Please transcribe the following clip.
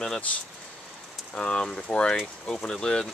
Minutes before I open the lid.